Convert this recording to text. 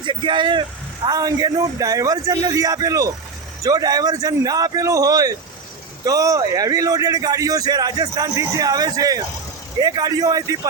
જગ્યાએ આ અંગેનું ડાયવર્ઝન નથી આપેલું. જો ડાયવર્ઝન ના આપેલું હોય તો હેવી લોડેડ ગાડીઓ છે, રાજસ્થાનથી જે આવે છે, એ ગાડીઓ અહીંથી.